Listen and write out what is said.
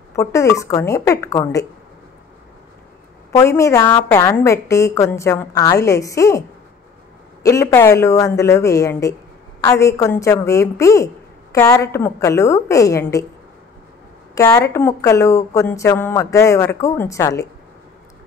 పొట్టు తీసుకొని పెట్టుకోండి. పొయ్యి మీద ప్యాన్ పెట్టి కొంచెం ఆయిల్ వేసి ఎల్లిపాయలు అందులో వేయండి. అవి కొంచెం వేంపి క్యారెట్ ముక్కలు వేయండి. క్యారెట్ ముక్కలు కొంచెం మగ్గే వరకు ఉంచాలి.